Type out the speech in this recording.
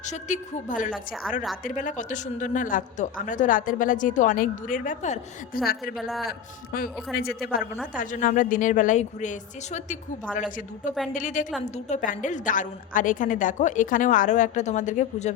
সত্যি খুব ভালো লাগছে। আরও রাতের বেলা কত সুন্দর না লাগতো। আমরা তো রাতের বেলা যেহেতু অনেক দূরের ব্যাপার, তো রাতের বেলা ওখানে যেতে পারবো না, তার জন্য আমরা দিনের বেলায় ঘুরে এসেছি। সত্যি খুব ভালো লাগছে। দুটো প্যান্ডেলই দেখলাম, দুটো প্যান্ডেল দারুণ। আর এখানে দেখো, এখানেও আরও একটা তোমাদেরকে পুজো।